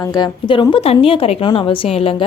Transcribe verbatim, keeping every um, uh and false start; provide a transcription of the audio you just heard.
இதை ரொம்ப தண்ணியாக கரைக்கணும்னு அவசியம் இல்லைங்க.